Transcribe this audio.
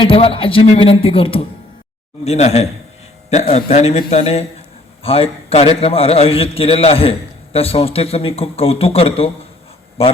ठेवाल अशी मी विनंती करतो. दिन आहे, त्यानिमित्ताने हा एक कार्यक्रम आयोजित केलेला आहे. त्या संस्थेचं मी खूप कौतुक करतो.